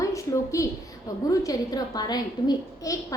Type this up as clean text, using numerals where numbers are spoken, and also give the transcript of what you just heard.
श्लोकी गुरुचरित्र पारायण तुम्ही एक.